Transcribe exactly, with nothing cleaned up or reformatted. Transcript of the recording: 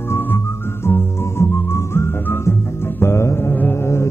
But